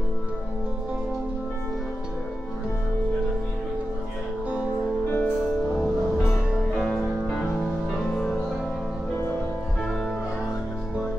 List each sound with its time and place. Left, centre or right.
5.0 s music: left
6.8 s music: centre
8.1 s music: centre